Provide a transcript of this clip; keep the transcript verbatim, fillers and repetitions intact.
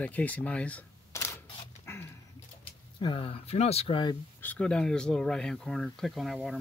Casey Mize. Uh, if you're not subscribed, just go down to this little right hand corner, click on that water.